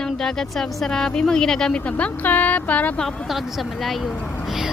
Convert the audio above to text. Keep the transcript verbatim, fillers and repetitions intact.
Ng dagat, sarap-sarap. Yung mga ginagamit na bangka para makapunta ka doon sa malayo.